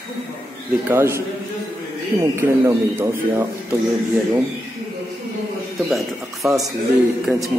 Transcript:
Les cages ممكن انهم يوضعوا فيها الطيور ديالهم. بعض الاقفاص اللي كانت.